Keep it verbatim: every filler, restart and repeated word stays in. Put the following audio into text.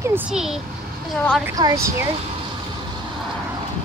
You can see there's a lot of cars here.